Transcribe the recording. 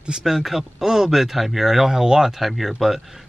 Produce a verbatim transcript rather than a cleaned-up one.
To spend a couple, a little bit of time here. I don't have a lot of time here, but